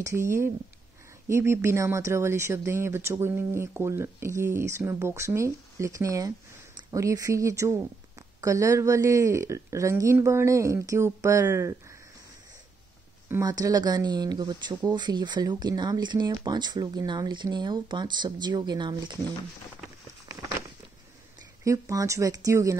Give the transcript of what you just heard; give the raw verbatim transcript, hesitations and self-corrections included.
ये ये भी बिना मात्रा वाले शब्द हैं, ये बच्चों को ये कोल ये इसमें बॉक्स में लिखने हैं। और ये फिर ये जो कलर वाले रंगीन वर्ण है इनके ऊपर मात्रा लगानी है इनको बच्चों को। फिर ये फलों के नाम लिखने हैं, पांच फलों के नाम लिखने हैं और पांच सब्जियों के नाम लिखने हैं। फिर पांच व्यक्तियों के।